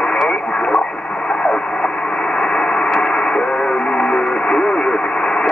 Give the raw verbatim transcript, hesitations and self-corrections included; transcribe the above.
Ложек.